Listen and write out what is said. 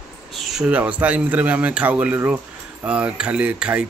ଶୋଇବା ଅବସ୍ଥା। ଏମିତିରେ ବି ଆମେ ଖାଉ ଗଲିରୁ ଖାଲି ଖାଇ।